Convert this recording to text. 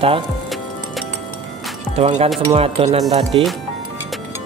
Tuangkan semua adonan tadi.